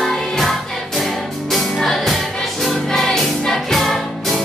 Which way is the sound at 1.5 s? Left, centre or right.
Centre.